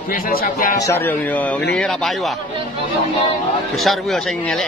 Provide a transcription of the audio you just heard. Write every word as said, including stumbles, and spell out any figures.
Biasa sapi. Besar yo yo ini ra payu ah. Besar kuwi sing elek.